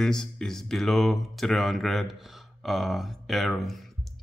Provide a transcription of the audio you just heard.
Since it's below 300 euro.